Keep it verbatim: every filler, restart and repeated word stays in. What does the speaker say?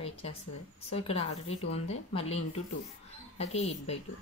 Right చేస్తుంది. So ఇక్కడ already two ఉంది, మళ్ళీ ఇంటూ టూ, అలాగే eight by two.